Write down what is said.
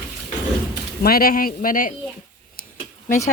ไม่ได้ให้ ไม่ได้ ไม่ใช่